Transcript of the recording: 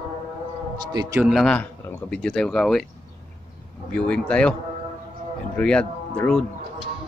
Stay tuned lang ha, para makabidyo tayo kauwi. Viewing tayo. In Riyadh, the road.